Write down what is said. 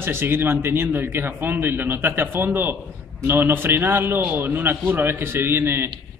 Seguir manteniendo el que es a fondo y lo notaste a fondo, no frenarlo, en una curva ves que se viene.